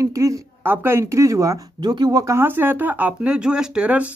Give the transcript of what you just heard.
आपका इंक्रीज हुआ, जो कि वह कहाँ से आया था, आपने जो स्टेरर्स।